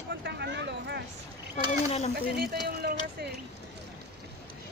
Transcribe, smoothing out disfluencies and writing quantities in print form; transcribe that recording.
Puntang ano, Lohas. Pag ganyan alam ko yun. Kasi dito yung Lohas eh.